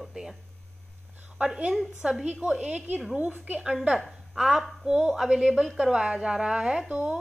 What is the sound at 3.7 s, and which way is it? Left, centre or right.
A woman's voice, centre.